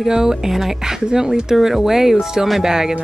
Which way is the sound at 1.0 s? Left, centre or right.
Right.